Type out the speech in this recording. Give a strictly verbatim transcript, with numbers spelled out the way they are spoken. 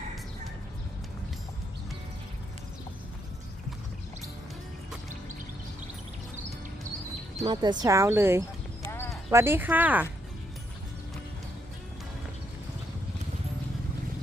มาแต่เช้าเลย สวัสดีค่ะ